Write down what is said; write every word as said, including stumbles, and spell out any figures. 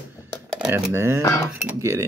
And then get